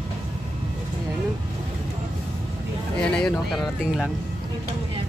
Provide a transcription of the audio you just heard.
Ayan na. Ayan na yun, oh, kararating lang.